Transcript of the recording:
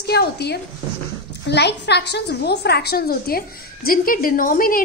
क्या होती है? लाइक फ्रैक्शंस वो फ्रैक्शंस होती है जिनके डिनोमिनेटर।